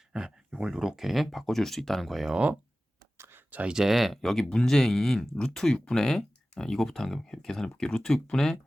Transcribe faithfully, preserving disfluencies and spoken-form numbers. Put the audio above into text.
예, 이걸 이렇게 바꿔줄 수 있다는 거예요. 자, 이제 여기 문제인 루트 육분의 이거부터 한번 계산해 볼게요. 루트 육분의.